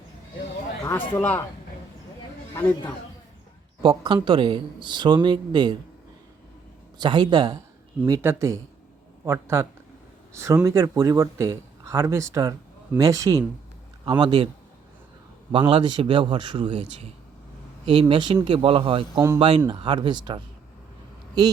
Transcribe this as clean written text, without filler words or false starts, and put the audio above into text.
ঘাস তোলা পানির দাম। পক্ষান্তরে শ্রমিকদের চাহিদা মেটাতে, অর্থাৎ শ্রমিকের পরিবর্তে হারভেস্টার মেশিন আমাদের বাংলাদেশে ব্যবহার শুরু হয়েছে। এই মেশিনকে বলা হয় কম্বাইন হারভেস্টার। এই।